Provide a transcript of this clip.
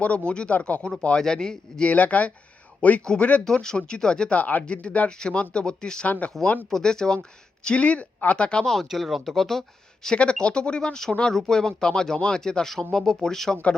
বড় মজুত আর কখনো পাওয়া যায়নি। যে এলাকায় ওই কুবেরের ধন সঞ্চিত আছে তা আর্জেন্টিনার সীমান্তবর্তী সান হুয়ান প্রদেশ এবং চিলির আতাকামা অঞ্চলের অন্তর্গত। সেখানে কত পরিমাণ সোনা, রূপো এবং তামা জমা আছে তার সম্ভাব্য পরিসংখ্যান।